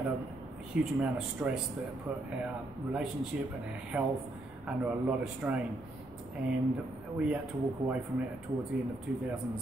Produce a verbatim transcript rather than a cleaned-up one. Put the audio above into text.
A huge amount of stress that put our relationship and our health under a lot of strain, and we had to walk away from it towards the end of two thousand.